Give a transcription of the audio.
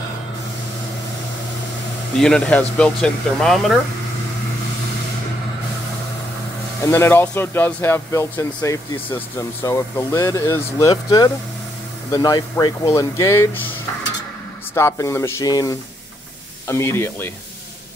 The unit has built-in thermometer, and then it also does have built-in safety system. So if the lid is lifted, the knife brake will engage, stopping the machine immediately.